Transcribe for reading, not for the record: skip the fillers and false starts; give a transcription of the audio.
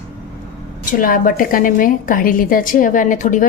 ચલો, આ બટેકાને મેં કાઢી લીધા છે. હવે આને થોડી વાર